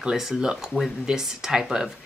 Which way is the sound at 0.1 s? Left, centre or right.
Centre.